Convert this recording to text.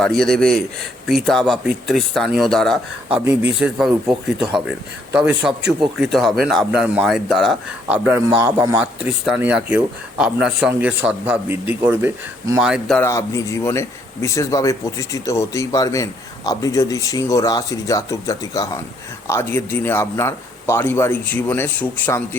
বাড়িয়ে দেবে। পিতা বা পিতৃস্থানীয় দ্বারা আপনি বিশেষভাবে উপকৃত হবেন। তবে সবচেয়ে উপকৃত হবেন আপনার মায়ের দ্বারা। আপনার মা বা মাতৃস্থানীয় কেউ আপনার সঙ্গে সদ্ভাব বৃদ্ধি করবে। মায়ের দ্বারা আপনি জীবনে বিশেষভাবে প্রতিষ্ঠিত হতেই পারবেন আপনি যদি সিংহ রাশির জাতক জাতিকা হন। আজকের দিনে আপনার পারিবারিক জীবনে সুখ শান্তি।